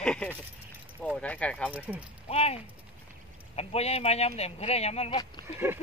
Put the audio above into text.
โอ้ ใช้ขาดคำเลย ว้าย คันพ่อใหญ่มายามใดมันคือได้ยามนั้นวะ